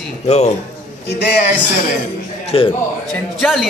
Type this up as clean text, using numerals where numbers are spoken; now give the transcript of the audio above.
No. Idea SRL. Sì. Cioè, già lì.